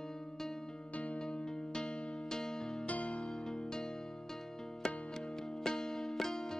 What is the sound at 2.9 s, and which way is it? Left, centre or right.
Music, left.